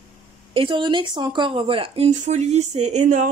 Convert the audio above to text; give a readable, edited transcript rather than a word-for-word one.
Étant donné que c'est encore voilà, une folie, c'est énorme.